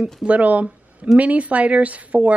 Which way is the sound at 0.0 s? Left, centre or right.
Right.